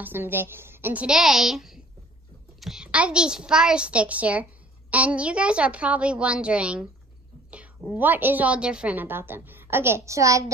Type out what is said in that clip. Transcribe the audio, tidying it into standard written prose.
Awesome day. And today, I have these Firesticks here, and you guys are probably wondering what is all different about them. Okay, so I have